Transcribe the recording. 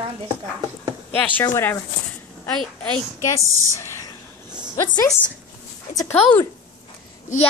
On this guy. Yeah, sure, whatever. I guess. What's this? It's a code. Yeah.